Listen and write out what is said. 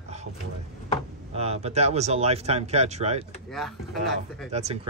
Oh boy. But that was a lifetime catch, right? Yeah. Wow, that's incredible.